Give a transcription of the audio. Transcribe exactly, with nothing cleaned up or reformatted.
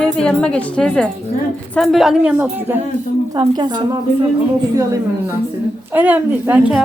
Teyze yanıma geç teyze. Sen böyle annemin yanına otur gel. Tamam gel sen. Selma abla sen ama o suyu alayım önünden senin. Önemli değil. Ben